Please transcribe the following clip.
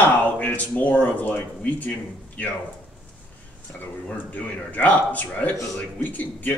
Now it's more of like we can, you know, not that we weren't doing our jobs, right? But like we can get